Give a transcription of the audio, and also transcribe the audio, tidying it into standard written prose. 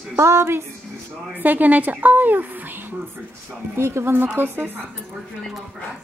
Bobbies, say goodnight to all your friends. Do you give them the kisses?